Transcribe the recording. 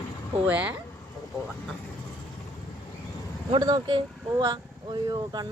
പോവേ, നമുക്ക് പോവാം. ഇങ്ങോട്ട് നോക്ക്, പോവാ. അയ്യോ, കണ്ണ്.